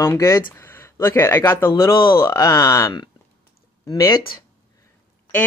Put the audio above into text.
HomeGoods. Look at, I got the little mitt.